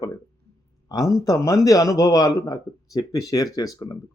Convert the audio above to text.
అంతమంది అనుభవాలు నాకు చెప్పి షేర్ చేసుకున్నందుకు.